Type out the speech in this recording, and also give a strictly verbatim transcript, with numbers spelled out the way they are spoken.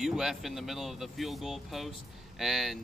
U F in the middle of the field goal post, and